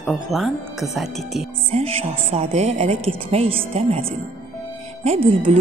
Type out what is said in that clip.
Oğlan qıza dedi: "Sən şahzadəyə ərə getmək istəmədin. Nə bülbülü.